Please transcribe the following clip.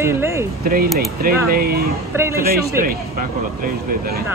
3 lei. 3 lei, 3 lei, 3 lei și un pic. 33, pe acolo, 32 de lei. Da.